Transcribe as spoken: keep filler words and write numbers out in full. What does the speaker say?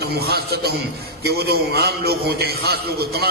खासतहुम, कि वो जो आम लोग हों चाहे खास लोग, तमाम।